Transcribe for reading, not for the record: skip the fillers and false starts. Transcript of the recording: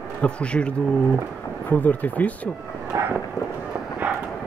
A fugir do fogo de artifício.